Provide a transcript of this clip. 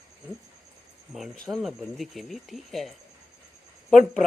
माणसांना बंदी केली, ठीक आहे, पण.